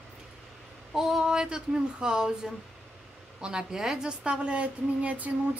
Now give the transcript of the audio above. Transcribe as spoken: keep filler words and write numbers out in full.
О, этот Мюнхгаузен! Он опять заставляет меня тянуть.